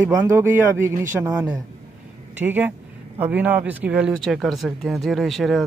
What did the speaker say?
बंद हो गई है, अभी इग्निशन ऑन है, ठीक है। अभी ना आप इसकी वैल्यूज चेक कर सकते हैं, 0.